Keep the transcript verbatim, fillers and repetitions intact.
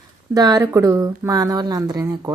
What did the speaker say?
దారుకుడు మానవులందరినీ కూడా.